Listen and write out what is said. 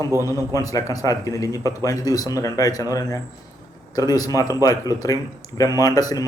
സംഭവമൊന്നും നമുക്ക് മനസ്സിലാക്കാൻ സാധിക്കുന്നില്ല. ഇനി 10-15 ദിവസം, രണ്ടാഴ്ച എന്ന് പറഞ്ഞാൽ ഇത്ര ദിവസം മാത്രം ബാക്കിയുള്ളൂ. ഇത്രയും ബ്രഹ്മാണ്ഡ സിനിമ.